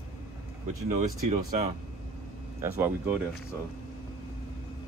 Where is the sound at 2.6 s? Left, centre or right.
Centre.